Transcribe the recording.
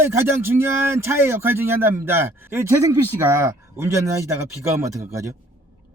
가장 중요한 차의 역할 중에 하나입니다. 이 최승필 씨가 운전을 하시다가 비가 오면 어떡할까요?